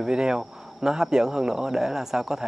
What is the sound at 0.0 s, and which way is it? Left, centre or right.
Speech, right.